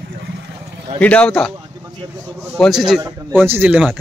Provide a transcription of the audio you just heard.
हिडावता कौन से जिले में आता?